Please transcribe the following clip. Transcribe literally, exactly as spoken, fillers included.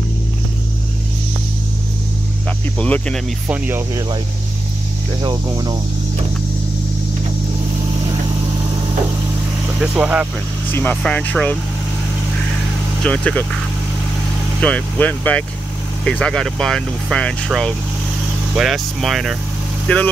Got people looking at me funny out here like, what the hell going on? But this what happened. See my fan shroud? Joint took a joint went back. Cause I gotta buy a new fan shroud, but that's minor. Did a little.